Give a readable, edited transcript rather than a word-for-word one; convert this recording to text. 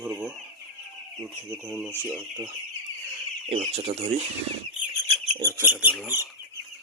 ধরবো, দূর থেকে ধরে নিয়েছি একটা। এই বাচ্চাটা ধরি, এই বাচ্চাটা ধরলাম।